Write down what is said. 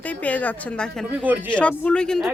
পেয়ে যাচ্ছেন। দেখেন, সবগুলোই কিন্তু।